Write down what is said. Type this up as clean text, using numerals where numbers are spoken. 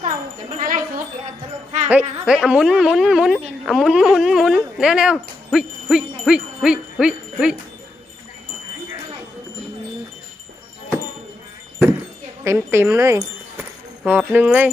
อะไรสด เฮ้ย เฮ้ย เอาหมุน หมุน หมุน เอาหมุน หมุน หมุน เร็วเร็ว เฮ้ย เฮ้ย เฮ้ย เฮ้ย เฮ้ย เฮ้ย เต็มเต็มเลย หอบหนึ่งเลย